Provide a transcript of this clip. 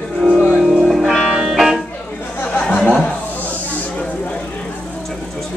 One more.